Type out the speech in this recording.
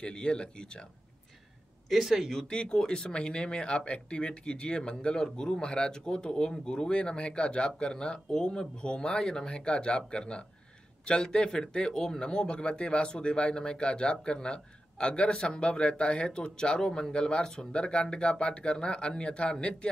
के लिए lucky charm. इस युति को इस महीने में आप एक्टिवेट कीजिए मंगल और गुरु महाराज को, तो ओम गुरुवे नमः का जाप करना, ओम भौमाय नमः का जाप करना, चलते फिरते ओम नमो भगवते वासुदेवाय नमः का जाप करना। अगर संभव रहता है तो चारों मंगलवार सुंदरकांड का पाठ करना, अन्यथा नित्य।